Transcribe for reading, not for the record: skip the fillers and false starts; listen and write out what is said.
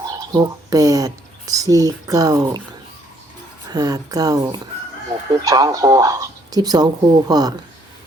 68 49 59 12 คู่ 12 คู่พ่อ